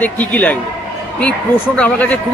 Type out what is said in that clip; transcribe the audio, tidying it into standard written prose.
কি কি লাগবে? এই প্রশ্নটা আমার কাছে খুব।